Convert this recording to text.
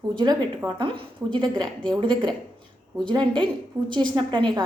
పూజలో పెట్టుకోవటం, పూజ దగ్గర, దేవుడి దగ్గర, పూజలు అంటే పూజ చేసినప్పుడనే కాదు.